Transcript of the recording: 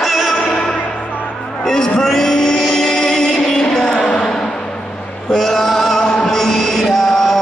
Do is bring you down. Well, I'll bleed out.